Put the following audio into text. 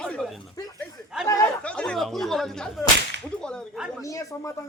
அது புது கோலம் இருக்குது. புது கோலம் இருக்கு. நீயே சும்மா தான்.